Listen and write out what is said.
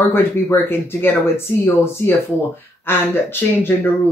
Are going to be working together with CEO, CFO, and changing the rules.